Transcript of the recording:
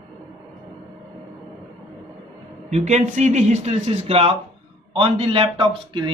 You can see the hysteresis graph on the laptop screen.